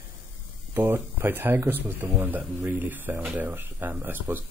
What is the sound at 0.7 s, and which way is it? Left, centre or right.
Speech, right.